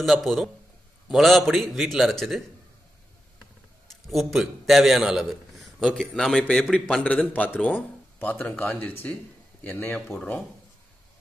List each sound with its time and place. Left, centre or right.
0.0 s speech: centre
4.1 s a man's voice: centre; by 9.9 s left